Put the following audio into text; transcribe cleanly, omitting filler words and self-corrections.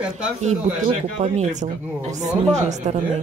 И бутылку пометил с нижней стороны.